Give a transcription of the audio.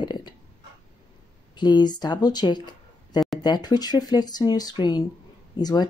Please double check that that which reflects on your screen is what